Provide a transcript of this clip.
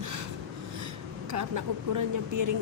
Karena ukurannya piring.